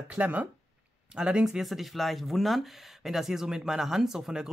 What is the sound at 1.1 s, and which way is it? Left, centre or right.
Speech, centre.